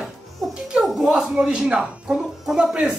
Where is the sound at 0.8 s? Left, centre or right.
Centre.